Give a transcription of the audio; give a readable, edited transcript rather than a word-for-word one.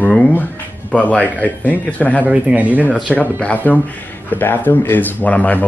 Room, but like I think it's gonna have everything I need in it. Let's check out the bathroom. The bathroom is one of my